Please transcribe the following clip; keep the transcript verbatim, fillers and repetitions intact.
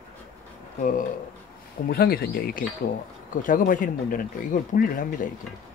그 고무상에서 이제 이렇게 또 그 작업하시는 분들은 또 이걸 분리를 합니다. 이렇게.